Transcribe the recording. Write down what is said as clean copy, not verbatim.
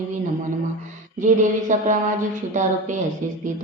नमो नमः. जी देवी सकळ माझी क्षुधारूपे असे स्थित.